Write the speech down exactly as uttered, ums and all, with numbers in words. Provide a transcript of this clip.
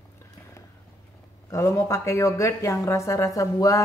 Kalau mau pakai yogurt yang rasa-rasa buah.